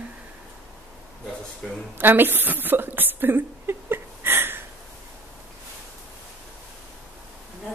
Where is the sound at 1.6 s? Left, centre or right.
Centre.